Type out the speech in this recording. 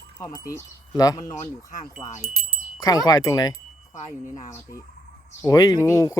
พ่อมาติ เหรอ มันนอนอยู่ข้างควาย ข้างควายตรงไหน ควายอยู่ในนามาติ โอ้ยงู